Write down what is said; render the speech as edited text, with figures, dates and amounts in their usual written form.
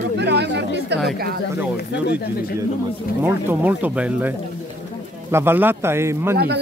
Però è un artista locale. Però di origini di Molto molto belle. La vallata è magnifica.